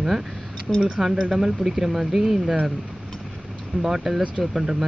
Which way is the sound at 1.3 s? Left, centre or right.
Centre.